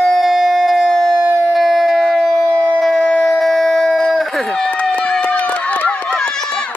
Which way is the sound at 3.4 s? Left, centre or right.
Centre.